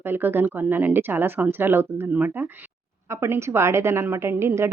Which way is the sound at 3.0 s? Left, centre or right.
Right.